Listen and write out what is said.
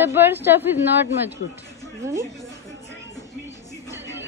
Bird stuff is not much good.